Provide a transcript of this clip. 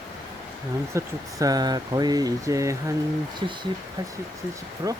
암석축사 거의 이제 한 70, 80, 70%?